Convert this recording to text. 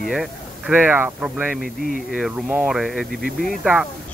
Crea problemi di rumore e di vivibilità.